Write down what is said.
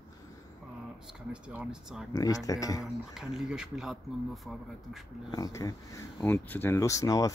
Das kann ich dir auch nicht sagen, nicht, weil wir noch kein Ligaspiel hatten und nur Vorbereitungsspiele. Okay. Und zu den Lustenauer